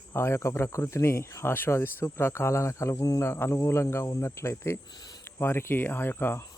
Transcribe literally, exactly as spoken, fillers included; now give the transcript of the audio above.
ఆ యొక్క ప్రకృతిని ఆస్వాదిస్తూ కాలానికి అనుగుణంగా అనుకూలంగా ఉన్నట్లయితే వారికి ఆ యొక్క.